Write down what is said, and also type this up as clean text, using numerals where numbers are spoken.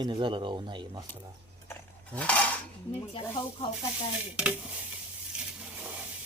महिने झाला राव नाही मसाला. मिरच्या खाऊ खाऊ कटाळले.